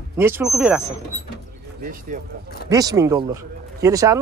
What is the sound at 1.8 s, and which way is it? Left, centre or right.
Speech, right.